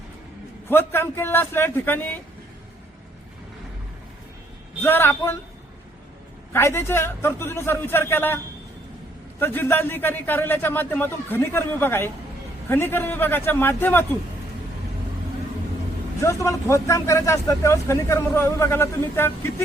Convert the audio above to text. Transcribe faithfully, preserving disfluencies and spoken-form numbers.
खोदकाम केलेलं असल्या ठिकाणी जर आपण कायद्याच्या तरतुदीनुसार विचार केला तर जिल्हाधिकारी कार्यालयाच्या माध्यमातून खनिकर विभाग आहे. खनिकर विभागाच्या माध्यमातून जर तुम्हाला खोदकाम करायचं असतं, त्यावेळेस खनिकर विभागाला तुम्ही त्या किती